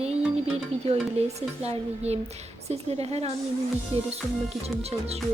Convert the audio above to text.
Yeni bir video ile sizlerleyim. Sizlere her an yenilikleri sunmak için çalışıyorum.